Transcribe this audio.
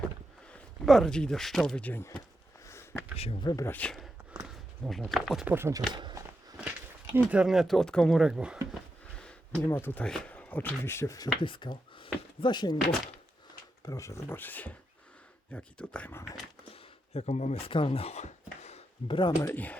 Bardziej deszczowy dzień się wybrać. Można tu odpocząć od internetu, od komórek, bo nie ma tutaj oczywiście wśród tych skał zasięgu. Proszę zobaczyć, jaki tutaj mamy, jaką mamy skalną bramę i